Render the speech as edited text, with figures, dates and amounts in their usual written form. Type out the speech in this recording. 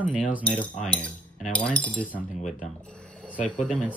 Nails made of iron, and I wanted to do something with them. So I put them in.